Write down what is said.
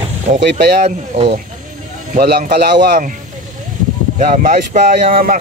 Okay pa yan. Oh. Walang kalawang. Yan, maayos pa yung.